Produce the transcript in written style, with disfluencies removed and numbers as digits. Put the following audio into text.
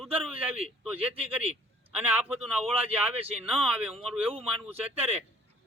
સુધરવી આવી તો જેથી કરી અને આફતોના ઓળા જે આવે છે ન આવે. હું મારું એવું માનવું છે અત્યારે.